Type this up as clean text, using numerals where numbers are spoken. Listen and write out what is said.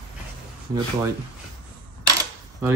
Et là pareil.